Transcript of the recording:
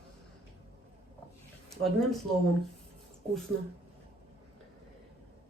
Одним словом, вкусно.